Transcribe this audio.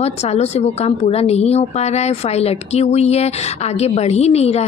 बहुत सालों से वो काम पूरा नहीं हो पा रहा है, फाइल अटकी हुई है, आगे बढ़ ही नहीं रहा।